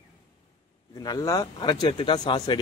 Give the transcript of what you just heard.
இது நல்லா அரைச்சி எடுத்துக்கிட்டா சாஸ் ரெடி.